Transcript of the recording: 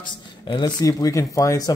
And let's see if we can find some.